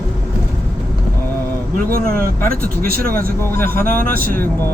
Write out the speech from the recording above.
물건을 팔레트 두 개 실어 가지고 그냥 하나하나씩 뭐.